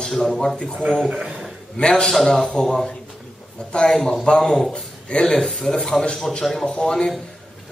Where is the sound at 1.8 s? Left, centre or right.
Centre.